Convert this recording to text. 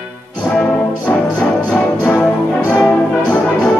(no speech)